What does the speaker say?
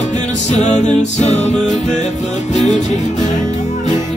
In a southern summer, barefoot blue jean night.